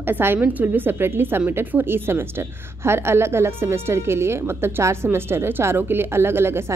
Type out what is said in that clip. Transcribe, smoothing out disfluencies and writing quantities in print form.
Assignments will be separately submitted for each semester. हर अलग अलग semester के लिए, मतलब 4 सेमेस्टर है, चारों के लिए अलग अलग।